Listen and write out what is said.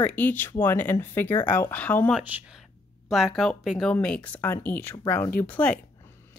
For each one and figure out how much Blackout Bingo makes on each round you play.